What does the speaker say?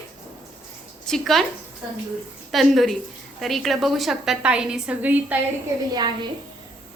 Chicken tandoori. Tandoori. तर इकडे बघू शकता, ताईने सगळी तयारी केलेली आहे.